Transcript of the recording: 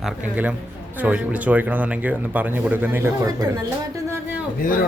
ആർക്കെങ്കിലും വിളിച്ച് ചോദിക്കണമെന്നുണ്ടെങ്കിൽ ഒന്ന് പറഞ്ഞു കൊടുക്കുന്നതിൽ കുഴപ്പമില്ല. നല്ല മാറ്റം എന്ന് പറഞ്ഞാൽ.